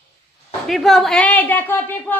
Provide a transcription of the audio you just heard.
পিপো, এই দেখো পিপো।